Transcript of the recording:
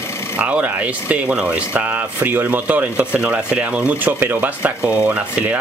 Ahora, bueno, está frío el motor, entonces no lo aceleramos mucho, pero basta con acelerar.